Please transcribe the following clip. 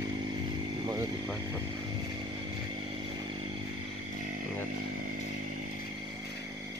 Mga department. Ingat.